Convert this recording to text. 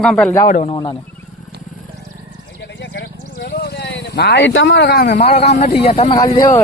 કામ પહેલા જવા દો નોનાને. ના, એ તમારું કામ છે, મારું કામ નથી યાર. તમે ખાલી દેવો.